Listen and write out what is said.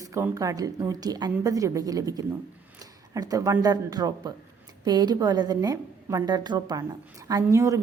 Discount കാർഡിൽ 150 രൂപയ്ക്ക് ലഭിക്കുന്നു. അടുത്ത വണ്ടർ ഡ്രോപ്പ്, പേര് പോലെ തന്നെ വണ്ടർ ഡ്രോപ്പാണ്. 500.